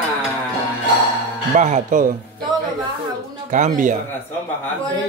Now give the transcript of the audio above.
Baja todo. Todo baja uno. Cambia. Con razón, bajar.